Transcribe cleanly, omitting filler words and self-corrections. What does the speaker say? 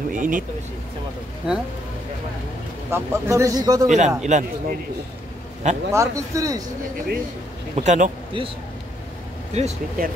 Init. Ha? Deshi কত? Ilan? Ilan? Ha? Per piece 30। Magkano? 30। 30।